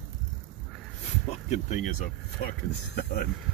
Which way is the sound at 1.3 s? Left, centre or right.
Left.